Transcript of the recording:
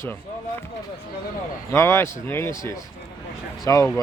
Sağ ol qardaş, qadan ala. Nə varsınız, neynisiz? Sağ ol.